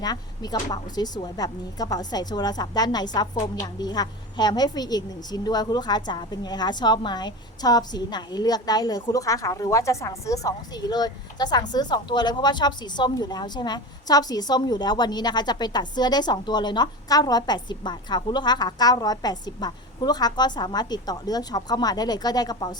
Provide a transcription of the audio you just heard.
นะ มีกระเป๋าสวยๆแบบนี้กระเป๋าใส่โทรศัพท์ด้านในซับโฟมอย่างดีค่ะ แถมให้ฟรีอีก 1 ชิ้นด้วยคุณลูกค้าจ๋าเป็นไงคะชอบไหมชอบสีไหนเลือกได้เลยคุณลูกค้าค่ะหรือว่าจะสั่งซื้อ 2 สีเลย จะสั่งซื้อ 2 ตัวเลยเพราะว่าชอบสีส้มอยู่แล้วใช่ไหมชอบสีส้มอยู่แล้ววันนี้นะคะ จะไปตัดเสื้อได้ 2 ตัวเลยเนาะ980 บาทค่ะ คุณลูกค้าค่ะ980 บาท คุณลูกค้าก็สามารถติดต่อเลือกช็อปเข้ามาได้เลยก็ได้กระเป๋า